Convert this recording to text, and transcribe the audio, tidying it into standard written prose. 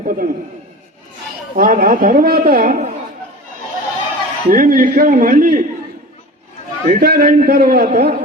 ఆ తర్వాత మేము ఇక్కడ మళ్ళీ రిటైర్ అయిన తర్వాత.